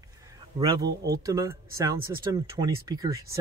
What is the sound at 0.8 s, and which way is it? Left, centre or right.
Speech, right.